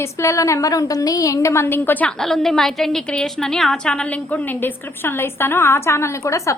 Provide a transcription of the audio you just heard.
డిస్ప్లేలో నెంబర్ ఉంటుంది. అండ్ మనది ఇంకో ఛానల్ ఉంది, my trendy creation అని. ఆ ఛానల్ లింక్ కూడా నేను డిస్క్రిప్షన్లో ఇస్తాను. ఆ ఛానల్ని కూడా.